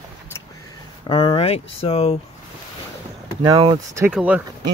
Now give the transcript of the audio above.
Alright, so now let's take a look.